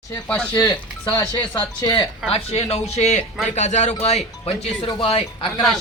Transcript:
500, 600, 700, 800, 900, 1000 रुपये, 25 रुपये, 1100.